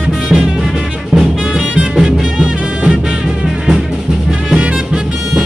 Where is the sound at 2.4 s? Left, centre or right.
Right.